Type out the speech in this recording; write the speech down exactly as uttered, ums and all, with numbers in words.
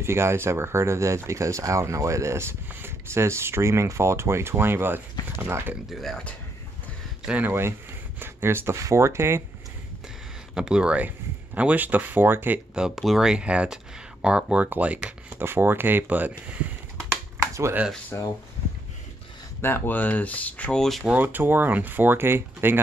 If you guys ever heard of it, because I don't know what it is. It says streaming fall twenty twenty, but I'm not gonna do that. So anyway, there's the four K, the Blu-ray. I wish the four K, the Blu-ray had artwork like the four K, but it's what if. So that was Trolls World Tour on four K. Thank you.